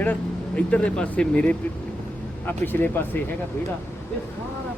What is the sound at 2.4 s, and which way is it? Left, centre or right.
Speech, left.